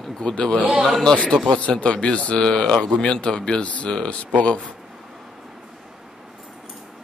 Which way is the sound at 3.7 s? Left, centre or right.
Left.